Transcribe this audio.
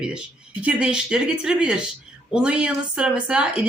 Fikir değişiklikleri getirebilir. Onun yanı sıra mesela